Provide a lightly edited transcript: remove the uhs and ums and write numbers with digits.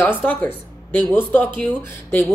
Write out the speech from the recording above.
Are stalkers. They will stalk you. They will.